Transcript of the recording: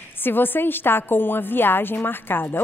Se você está com uma viagem marcada